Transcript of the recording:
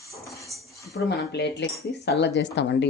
ఇప్పుడు మనం ప్లేట్లకి చల్ల చేస్తామండి.